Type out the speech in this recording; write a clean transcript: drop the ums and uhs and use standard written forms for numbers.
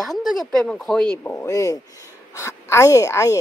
한두 개 빼면 거의 뭐, 예. 아예.